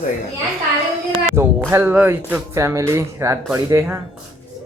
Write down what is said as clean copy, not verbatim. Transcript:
તો hello YouTube family, રાત પડી ગઈ. હા.